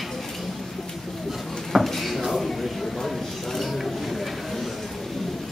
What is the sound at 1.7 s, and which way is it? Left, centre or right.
Drawer open or close, centre.